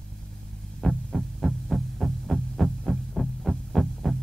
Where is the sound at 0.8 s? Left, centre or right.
Centre.